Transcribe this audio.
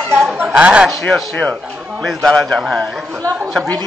হ্যাঁ হ্যাঁ, sure sure, please দাঁড়া যান। হ্যাঁ, এই তো সব ভিডিও।